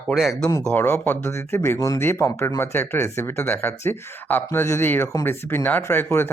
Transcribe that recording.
করে একদম ঘরোয়া পদ্ধতিতে বেগুন দিয়ে পমফ্রেট মাছের একটা রেসিপিটা দেখাচ্ছি। আপনারা যদি এরকম রেসিপি না ট্রাই করে